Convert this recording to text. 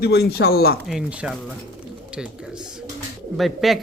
দিব ইনশাল্লাহ। ইনশাল্লাহ, ঠিক আছে ভাই। প্যাক।